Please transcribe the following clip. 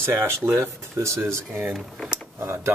Sash lift. This is in